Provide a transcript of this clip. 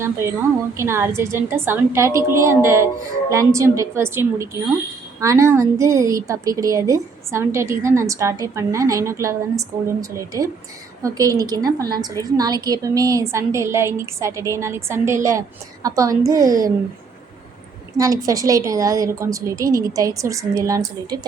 போயிடுவோம். ஓகே, நான் அர்ஜென்ட்டாக 7:30க்குள்ளேயே அந்த லஞ்சும் ப்ரேக்ஃபாஸ்ட்டையும் முடிக்கணும். ஆனால் வந்து இப்போ அப்படி கிடையாது. 7:30க்கு தான் நான் ஸ்டார்ட்டே பண்ணேன். 9 ஓ கிளாக் தானே ஸ்கூலுன்னு சொல்லிட்டு. ஓகே, இன்றைக்கி என்ன பண்ணலான்னு சொல்லிட்டு, நாளைக்கு எப்போவுமே சண்டே இல்லை, இன்றைக்கி சாட்டர்டே, நாளைக்கு சண்டே இல்லை, அப்போ வந்து நாளைக்கு ஸ்பெஷல் ஐட்டம் ஏதாவது இருக்கும்னு சொல்லிட்டு இன்றைக்கி தயிர் சோறு செஞ்சிடலான்னு சொல்லிட்டு.